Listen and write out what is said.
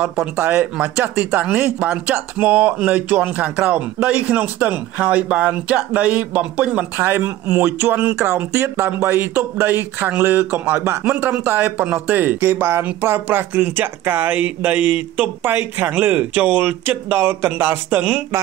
ប៉ុន្តែម្ចាស់ទីតាំងនេះបានចាក់ថ្មនៅជាន់ខាងក្រោមដីក្នុងស្ទឹង ហើយបានចាក់ដីបំពេញបន្ថែមមួយជាន់ក្រោមទៀត ដើម្បីទប់ដីខាងលើកុំឲ្យបាក់។ មិនត្រឹមតែប៉ុណ្ណោះទេ គេបានប្រើប្រាស់គ្រឿងចក្រកាយដីទប់ប៉ែកខាងលើចូលជិតដល់កណ្ដាលស្ទឹង។